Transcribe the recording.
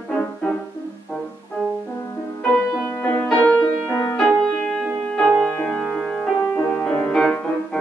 (no speech)